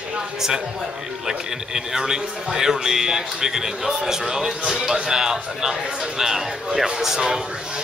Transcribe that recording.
Like in early beginning of Israel, but now not now. Yeah. So.